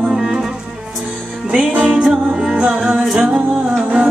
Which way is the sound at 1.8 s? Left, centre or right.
Right.